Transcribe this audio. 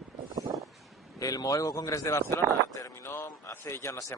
El Mobile World Congress de Barcelona terminó hace ya una semana.